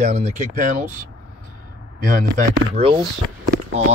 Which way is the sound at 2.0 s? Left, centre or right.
Right.